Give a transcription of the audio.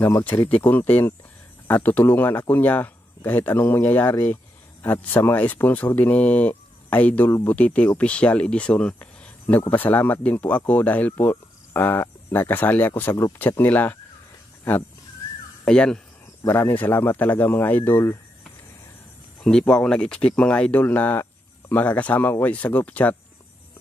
Nga mag-charity content at tutulungan ako niya kahit anong mangyayari. At sa mga sponsor din ni Idol Butete Official Edison, nagpapasalamat din po ako dahil po nakasali ako sa group chat nila. At ayan, maraming salamat talaga mga idol. Hindi po ako nag-expect mga idol na makakasama ko kayo sa group chat.